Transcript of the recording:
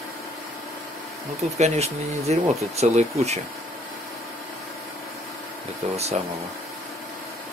Ну тут, конечно, не дерьмо, тут целая куча этого самого.